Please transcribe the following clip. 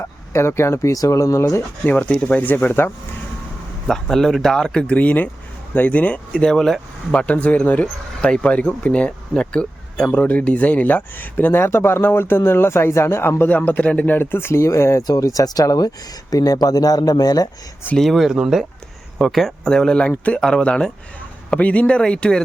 ഏതൊക്കെയാണ് പീസുകൾ എന്നുള്ളത് നിവർത്തിയിട്ട് പരിചയപ്പെടുത്താം. ദാ നല്ലൊരു ഡാർക്ക് ഗ്രീന്. ഇതിന് ഇതേപോലെ ബട്ടൺസ് വരുന്നൊരു ടൈപ്പായിരിക്കും. പിന്നെ neck embroidery design ഇല്ല. പിന്നെ നേരത്തെ പറഞ്ഞ പോലെ തന്നെയുള്ള സൈസാണ്. 50 52-ന്റെ അടുത്ത് sleeve, sorry, chest അളവ്. പിന്നെ 16-ന്റെ മേലെ സ്ലീവ് വരുന്നുണ്ട്. ഓക്കെ, അതേപോലെ ലെങ്ത്ത് 60 ആണ്. അപ്പോൾ ഇതിന്റെ റേറ്റ് വരുന്നത്.